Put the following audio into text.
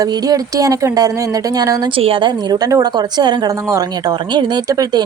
Video edit ചെയ്യാനൊക്കെ ഉണ്ടായിരുന്നു. എന്നിട്ട് ഞാനതൊന്നും ചെയ്യാതെ നീലൂട്ടന്റെ കൂടെ കുറച്ച് നേരം കിടന്നങ്ങ് ഉറങ്ങി കേട്ടോ. ഉറങ്ങി എഴുന്നേറ്റപ്പോഴത്തേനും.